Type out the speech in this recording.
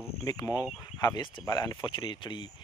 make more harvest, but unfortunately,